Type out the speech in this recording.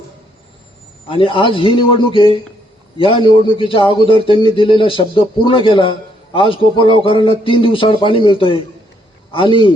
आणि आज ही निवडणूक आहे, या निवडणुकीच्या अगोदर त्यांनी दिलेला शब्द पूर्ण केला. आज कोपरगावकरांना 3 दिवसाआड पाणी मिळतंय आणि.